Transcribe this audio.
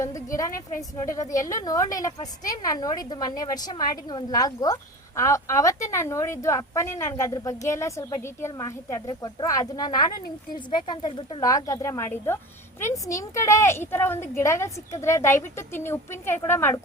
ಒಂದು ಗಿಡನೇ ಫ್ರೆಂಡ್ಸ್ ನೋಡಿರೋದು, ಎಲ್ಲೂ ನೋಡಲಿಲ್ಲ. ಫಸ್ಟ್ ಟೈಮ್ ನಾನು ನೋಡಿದ್ದು. ಮೊನ್ನೆ ವರ್ಷ ಮಾಡಿದ್ನು ಒಂದು ಲಾಗು, ಅವತ್ತೇ ನಾನು ನೋಡಿದ್ದು. ಅಪ್ಪನೇ ನನಗೆ ಅದ್ರ ಬಗ್ಗೆ ಎಲ್ಲ ಸ್ವಲ್ಪ ಡೀಟೇಲ್ ಮಾಹಿತಿ ಆದರೆ ಕೊಟ್ಟರು. ಅದನ್ನ ನಾನು ನಿಮ್ಗೆ ತಿಳಿಸ್ಬೇಕಂತ ಹೇಳ್ಬಿಟ್ಟು ಲಾಗ್ ಆದರೆ ಮಾಡಿದ್ದು. ಫ್ರೆಂಡ್ಸ್, ನಿಮ್ಮ ಕಡೆ ಈ ಥರ ಒಂದು ಗಿಡಗಳು ಸಿಕ್ಕಿದ್ರೆ ದಯವಿಟ್ಟು ತಿನ್ನಿ. ಉಪ್ಪಿನಕಾಯಿ ಕೂಡ ಮಾಡ್ಕೊ.